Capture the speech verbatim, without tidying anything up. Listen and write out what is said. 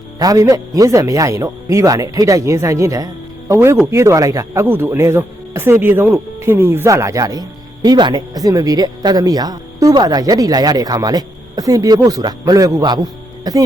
ဒါပေမဲ့ငြင်းဆန်မရရင်တော့မိဘနဲ့ထိပ်တိုက်ရင်ဆိုင်ခြင်းထက်အဝေးကိုပြေးသွားလိုက်တာအခုသူအနည်းဆုံးအဆင်ပြေဆုံးလို့ထင်မြင်ယူဆလာကြတယ်။မိဘနဲ့အဆင်မပြေတဲ့သားသမီးဟာသူ့ဘာသာရပ်တည်လာရတဲ့အခါမှာလဲအဆင်ပြေဖို့ဆိုတာမလွယ်ကူပါဘူး။အဆင်